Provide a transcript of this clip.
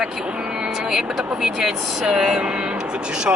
Taki, jakby to powiedzieć, Wyciszony.